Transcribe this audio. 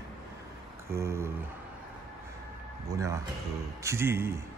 그 뭐냐, 그 길이.